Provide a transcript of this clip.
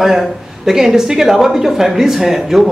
आए हैं, लेकिन इंडस्ट्री के अलावा भी जो फैमिलीज़ हैं जो।